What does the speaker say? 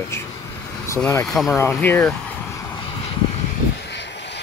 So then I come around here.